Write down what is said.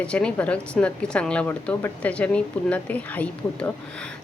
त्याच्याने फरक नक्की चांगला पडतो, बट त्याच्याने पुन्हा ते हाईप होतं.